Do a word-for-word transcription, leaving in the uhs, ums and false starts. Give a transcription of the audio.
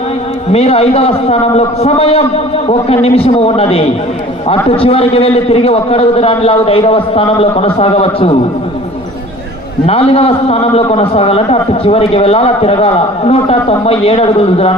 మీరు ఐదవ స్థానంలో. సమయం ఒక్క నిమిషము ఉన్నది. అటు చివరికి వెళ్ళి తిరిగి ఒక్కడుగు దూరాన్ని లాగితే ఐదవ స్థానంలో కొనసాగవచ్చు. నాలుగవ స్థానంలో కొనసాగాలంటే అటు చివరికి వెళ్ళాలా, తిరగాల. నూట తొంభై ఏడు అడుగుల దూరాన్ని.